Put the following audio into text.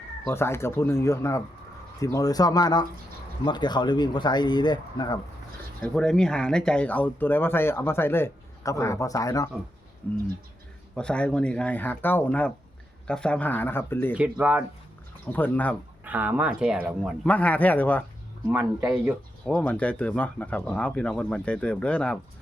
พ่อสายกับผู้หนึ่งอยู่นะครับ ที่หมอเลยซ่อมมาเนาะ มักจะเข้าเลขวิ่งพ่อสายดีเด้นะครับ ให้ผู้ใดมีห้าในใจเอาตัวใดมาใส่ เอามาใส่เลย กับห้าพ่อสายเนาะ พ่อสายงวดนี้ก็ให้ 59 นะครับ กับ 35 นะครับ เป็นเลข คิดว่า ของเพิ่นนะครับ ห้ามาแท้ละงวด มักห้าแท้เลยพ่อ มั่นใจอยู่ โอ้ มั่นใจเติบเนาะนะครับ เอาพี่น้องเพิ่นมั่นใจเติบเด้อนะครับ